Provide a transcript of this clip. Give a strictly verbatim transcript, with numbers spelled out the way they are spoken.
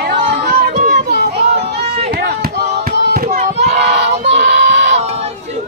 Head up and be there with your team. Head up.